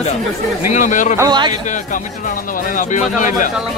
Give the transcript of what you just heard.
നിങ്ങളും വേറൊരു കമ്മിറ്റഡ് ആണെന്ന് പറയുന്ന അഭിയൊന്നുമില്ല.